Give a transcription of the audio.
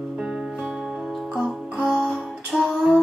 꺾어줘.